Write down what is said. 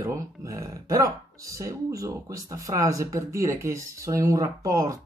Però se uso questa frase per dire che sono in un rapporto